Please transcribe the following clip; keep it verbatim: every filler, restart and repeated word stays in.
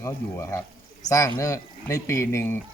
เขาอยู่อะครับ สร้างเนื้อในปีหนึ่ง